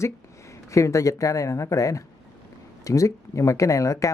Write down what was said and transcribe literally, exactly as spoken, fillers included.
Khi người ta dịch ra đây là nó có để nè, chữ zig, nhưng mà cái này là nó cao.